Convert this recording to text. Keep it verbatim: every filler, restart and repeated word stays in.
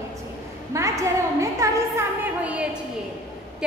છે. માં, જ્યારે અમે તારી સામે હોઈએ છીએ.